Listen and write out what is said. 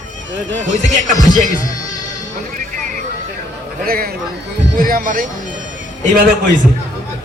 কইছে কি একটা ভাসিয়া গেছে। এইভাবে কইছে।